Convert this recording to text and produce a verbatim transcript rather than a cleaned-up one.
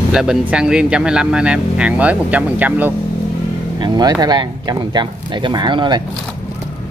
Là bình xăng riêng một trăm hai mươi lăm anh em, hàng mới một trăm phần trăm luôn, hàng mới Thái Lan một trăm phần trăm. Đây cái mã của nó đây.